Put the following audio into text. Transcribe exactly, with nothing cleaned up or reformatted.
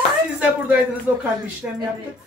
Siz de buradaydınız, lokal bir işlem yaptık.